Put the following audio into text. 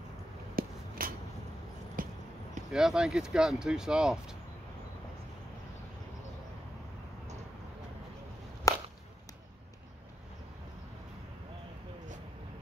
Yeah, I think it's gotten too soft.